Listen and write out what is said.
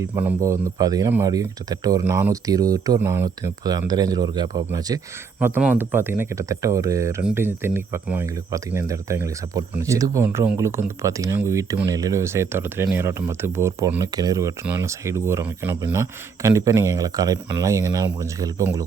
பண்ணும்போது வந்து பார்த்திங்கன்னா மறுபடியும் கிட்டத்தட்ட ஒரு 420 டு ஒரு 430 அந்த ரேஞ்சில் ஒரு கேப் ஓப்பன் ஆச்சு. மொத்தமாக வந்து பார்த்திங்கன்னா கிட்டத்தட்ட ஒரு 2 இன்ச்சு தண்ணிக்கு பக்கமாக எங்களுக்கு பார்த்திங்கன்னா இந்த இடத்த எங்களுக்கு சப்போர்ட் பண்ணுச்சு. இது போன்று உங்களுக்கு வந்து பார்த்திங்கன்னா உங்கள் வீட்டு முனையில விவசாய தோட்டத்திலே நீரோட்டம் பார்த்து போர் போடணும், கிணறு வெட்டணும், இல்லை சைடு போர் அமைக்கணும் அப்படின்னா கண்டிப்பாக நீங்கள் எங்களை கனெக்ட் பண்ணலாம். எங்களால் முடிஞ்ச ஹெல்ப் உங்களுக்கு.